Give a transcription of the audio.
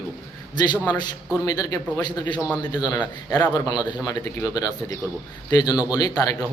যেসব মানুষ কর্মীদেরকে, প্রবাসীদেরকে সম্মান দিতে জানে না, এরা আবার বাংলাদেশের মাটিতে কীভাবে রাজনীতি করবো? তো এই জন্য বলি, তারেক রহমান।